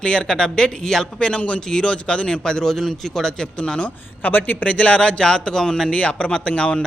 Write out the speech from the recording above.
Clear cut update. ఈ అల్పపీడనం గురించి ఈ రోజు కాదు, నేను 10 రోజుల నుంచి కూడా చెప్తున్నాను. కాబట్టి ప్రజలారా జాగ్రత్తగా ఉండండి, అప్రమత్తంగా ఉండండి.